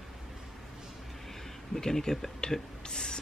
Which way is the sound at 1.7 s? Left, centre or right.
Centre.